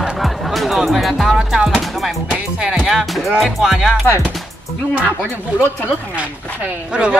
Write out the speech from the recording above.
Thôi được rồi, vậy là tao đã trao tặng cho mày một cái xe này nhá. Hết quà nhá. Phải. Nhưng mà có nhiệm vụ lốt cho lốt thằng này một cái xe. Thôi được rồi.